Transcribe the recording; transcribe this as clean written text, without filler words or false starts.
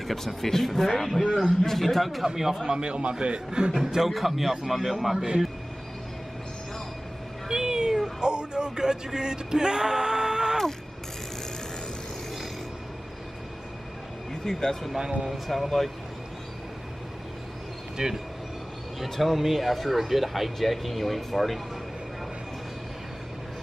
Pick up some fish for the family. Don't cut me off on my middle, my bit. Don't cut me off on my middle, my bit. Oh no, God, you're gonna hit the pin. No! You think that's what 9/11 sounded like? Dude, you're telling me after a good hijacking you ain't farting?